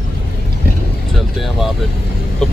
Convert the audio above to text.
चलते हैं वहाँ पे। तो।